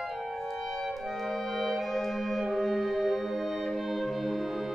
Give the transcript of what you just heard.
(no speech)